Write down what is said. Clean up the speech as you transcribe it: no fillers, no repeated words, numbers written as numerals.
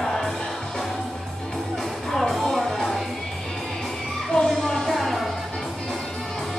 For Florida, Colby Montana.